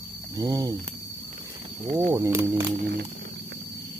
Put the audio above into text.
นี่ โอ้ นี่นี่นี่นี่นี่